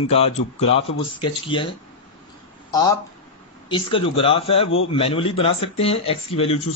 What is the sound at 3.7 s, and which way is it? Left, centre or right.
Speech, centre.